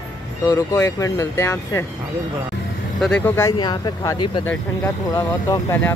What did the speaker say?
तो रुको एक मिनट, मिलते हैं आपसे। तो देखो गाइस यहाँ पे खादी प्रदर्शन का थोड़ा बहुत तो हम पहले।